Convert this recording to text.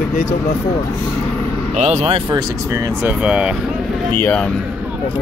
The gates open at 4. Well, that was my first experience of the.